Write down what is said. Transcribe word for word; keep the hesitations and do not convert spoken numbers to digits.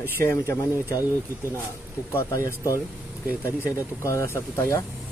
Share macam mana cara kita nak tukar tayar stall. Okay, tadi saya dah tukar satu tayar.